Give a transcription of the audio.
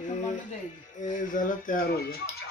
ये ज़्यादा तैयार हो गया।